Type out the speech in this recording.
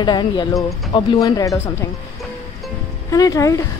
And yellow or blue and red or something. And I tried.